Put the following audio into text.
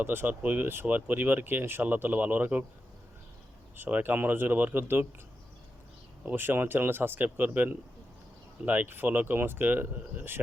সবার পরিবারকে ইনশাআল্লাহ তাআলা ভালো রাখুক, সবাই কামড় রোজগার বরকত দুক। অবশ্যই আমার চ্যানেলে সাবস্ক্রাইব করবেন, like, follow, comments করে।